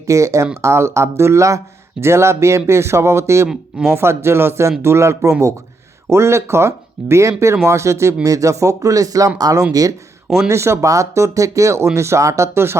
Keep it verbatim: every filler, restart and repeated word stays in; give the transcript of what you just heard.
K M আল আবদুল্লাহ, জেলা বিএনপির সভাপতি মোফাজ্জল হোসেন দুলাল প্রমুখ। উল্লেখ্য, বিএনপির মহাসচিব মির্জা ফখরুল ইসলাম আলমগীর উনিশশো বাহাত্তর থেকে উনিশশো আটাত্তর।